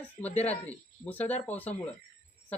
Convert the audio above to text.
मध्यरात्री मुसळधार पावसामुळं.